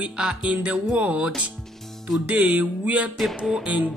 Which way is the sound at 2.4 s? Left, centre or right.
Right.